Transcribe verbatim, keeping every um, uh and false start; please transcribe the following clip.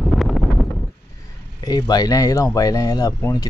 ए भायल्यान येयला हांव, भायल्यान येयला, पूण.